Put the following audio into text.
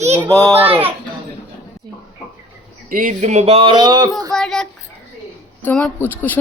মুবারক, ঈদ মুবারক। তোমার পুচকু।